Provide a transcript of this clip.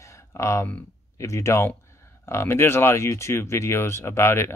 If you don't. And there's a lot of YouTube videos about it.